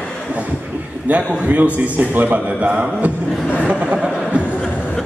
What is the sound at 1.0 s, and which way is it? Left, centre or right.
A man's voice, right.